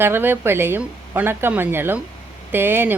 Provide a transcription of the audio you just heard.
കറിവേപ്പിലയും ഉണക്കമഞ്ഞളും തേനും.